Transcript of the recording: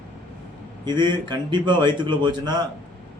இது கண்டிப்பாக வயிற்றுக்குள்ளே போச்சுன்னா.